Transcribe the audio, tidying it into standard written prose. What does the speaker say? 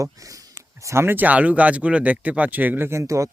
সামনে যে আলু গাছগুলো দেখতে পাচ্ছ, এগুলো কিন্তু।